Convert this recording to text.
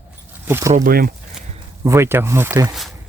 Попробуємо витягнути.